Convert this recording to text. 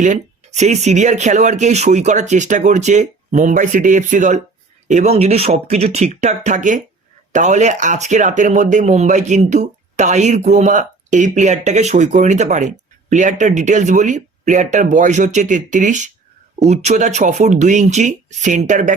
সেই সিরিয়ার খেলোয়াড়কেই সই করার চেষ্টা করছে মুম্বাই সিটি এফসি দল। এবং যদি সব কিছু ঠিকঠাক থাকে তাহলে আজকে রাতের মধ্যেই মুম্বাই কিন্তু তাহির ক্রোমা এই প্লেয়ারটাকে সই করে নিতে পারে। প্লেয়ারটার ডিটেলস বলি, প্লেয়ারটার বয়স হচ্ছে 33, উচ্চতা 6 ফুট 2 ইঞ্চি, সেন্টার ব্যাক।